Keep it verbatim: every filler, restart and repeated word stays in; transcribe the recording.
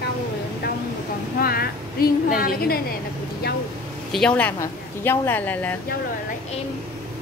Câu rồi đông, còn hoa riêng hoa cái đây này là của chị dâu. Chị dâu làm hả? Chị dâu là là là chị dâu là lấy em.